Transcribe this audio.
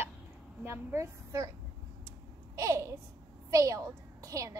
Number 3 is failed cannon.